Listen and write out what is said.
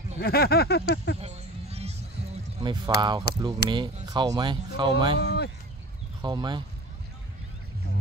ไม่ฟาวครับลูกนี้เข้าไหมเข้าไหม เข้าไหม